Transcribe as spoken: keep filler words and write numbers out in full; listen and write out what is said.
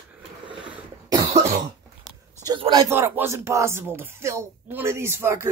It's just when I thought it wasn't possible to fill one of these fuckers.